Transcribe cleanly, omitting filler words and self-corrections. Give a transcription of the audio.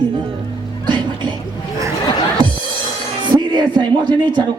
काय म्हटलंय? सिरियस आहे, मोठे नाही विचारू.